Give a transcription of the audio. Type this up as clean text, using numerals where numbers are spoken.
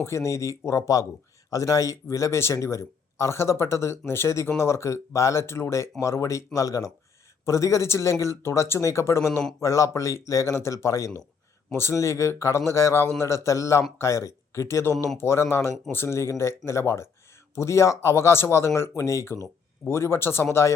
സാമൂഹ്യനീതി ഉറപ്പാകൂ. അതിനായി വിലപേശേണ്ടി വരും. അർഹതപ്പെട്ടത് നിഷേധിക്കുന്നവർക്ക് ബാലറ്റിലൂടെ മറുപടി നൽകണം. പ്രതികരിച്ചില്ലെങ്കിൽ തുടച്ചു നീക്കപ്പെടുമെന്നും വെള്ളാപ്പള്ളി ലേഖനത്തിൽ പറയുന്നു. മുസ്ലിം ലീഗ് കടന്നു കയറാവുന്നിടത്തെല്ലാം കയറി. കിട്ടിയതൊന്നും പോരെന്നാണ് മുസ്ലിം ലീഗിന്റെ നിലപാട്. പുതിയ അവകാശവാദങ്ങൾ ഉന്നയിക്കുന്നു. ഭൂരിപക്ഷ സമുദായ.